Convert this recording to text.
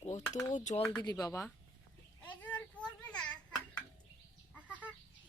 কত জল দিলি বাবা। এই জল পড়বে না।